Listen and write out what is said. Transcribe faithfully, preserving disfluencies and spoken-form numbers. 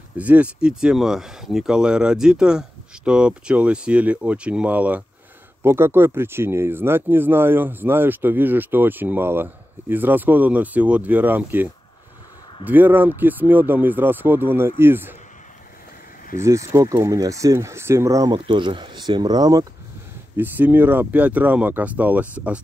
Здесь и тема Николая Радита, что пчелы съели очень мало. По какой причине, знать не знаю. Знаю, что вижу, что очень мало. Израсходовано всего две рамки. Две рамки с медом израсходовано из... Здесь сколько у меня? семь, семь рамок тоже. семь рамок. Из семи рам, пять рамок осталось.